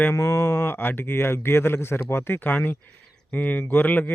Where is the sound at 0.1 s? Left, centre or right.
Left.